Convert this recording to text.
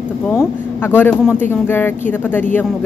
Tá bom? Agora eu vou manter um lugar aqui da padaria, um lugar.